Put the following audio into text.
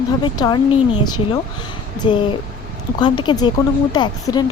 ভাবে টার্ন নিয়ে নিয়েছিল যে ওখান থেকে যে কোনো মুহূর্তে অ্যাক্সিডেন্ট।